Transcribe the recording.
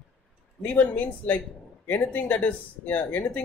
Leaven means like anything that is, yeah, anything.